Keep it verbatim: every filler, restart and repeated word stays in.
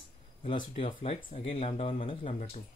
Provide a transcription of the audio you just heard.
Velocity of light, again lambda one minus lambda two.